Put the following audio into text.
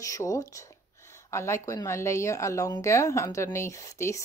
Short. I like when my layer are longer underneath this.